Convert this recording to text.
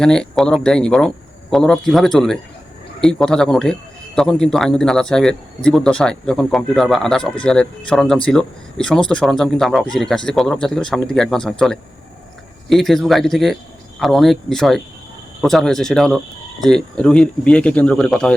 এখানে কলরব দেয়নি, বরং কলরব কীভাবে চলবে এই কথা যখন ওঠে তখন কিন্তু আইনউদ্দিন আজাদ সাহেবের জীবদ্দশায় যখন কম্পিউটার বা আদার্স অফিসিয়ালের সরঞ্জাম ছিল, এই সমস্ত সরঞ্জাম কিন্তু আমরা অফিসে রেখে আসি যে কলরব যাতে করে সামনের দিকে অ্যাডভান্স হয় চলে। এই ফেসবুক আইডি থেকে আরও অনেক বিষয় প্রচার হয়েছে, সেটা হলো যে রুহির বিয়েকে কেন্দ্র করে কথা।